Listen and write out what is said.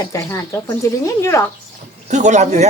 ใจหายก็เพิ่นสิได้ยินอยู่ดอก คือคนหลับอยู่